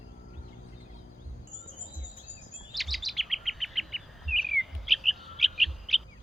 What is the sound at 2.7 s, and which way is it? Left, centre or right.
Chirp, centre.